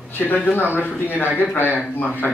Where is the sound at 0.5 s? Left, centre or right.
Left.